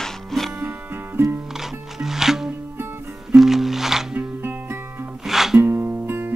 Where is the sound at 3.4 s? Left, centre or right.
Centre.